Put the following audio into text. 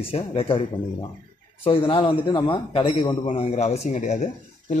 Recovery பண்ணிக்கிறோம். So இதனால் வந்துட்டு நம்ம கடைக்கு கொண்டு போகணுங்கிற அவசியம் கிடையாது. இல்லை.